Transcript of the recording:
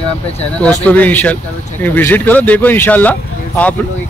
पे चैनल। तो उसको भी इंशाल्लाह विजिट करो, देखो इंशाल्लाह आप।